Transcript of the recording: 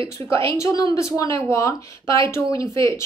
We've got Angel Numbers 101 by Doreen Virtue.